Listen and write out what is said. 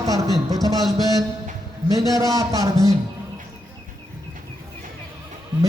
পারভিন প্রথম আসবেন, মিনারা পারভিন।